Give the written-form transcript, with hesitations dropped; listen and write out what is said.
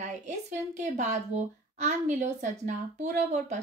इस फिल्म के बाद वो आन मिलो सजना, पूरब और।